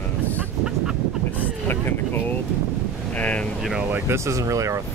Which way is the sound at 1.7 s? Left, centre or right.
Left.